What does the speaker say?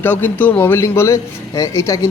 এটাও কিন্তু mobile ring বলে, এটা কিন্তু।